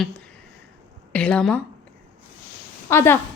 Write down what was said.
എളാമ അതാ.